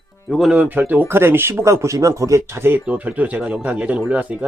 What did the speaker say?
요거는 별도 오카데미 15강 보시면 거기에 자세히 또 별도로 제가 영상 예전에 올려놨으니까.